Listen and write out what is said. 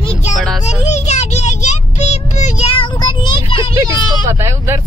बड़ा सा। इसको पता है उधर।